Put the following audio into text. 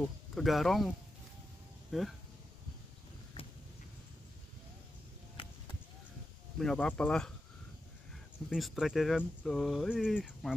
Kegarong ya. Tapi nggak apa-apa lah, penting strike ya kan. Tuh, ih, mantap.